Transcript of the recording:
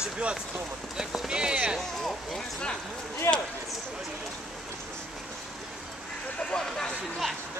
Ошибется дома.